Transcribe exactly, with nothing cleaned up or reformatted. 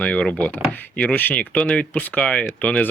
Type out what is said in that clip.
Робота. І ручник то не відпускає, то не.